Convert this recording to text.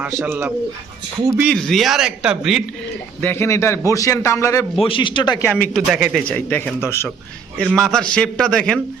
মাশাআল্লাহ, খুবই রেয়ার একটা ব্রিড। দেখেন এটার বর্ষিয়ান টামলারের বৈশিষ্ট্যটাকে আমি একটু দেখাইতে চাই। দেখেন দর্শক, এর মাথার শেপটা দেখেন।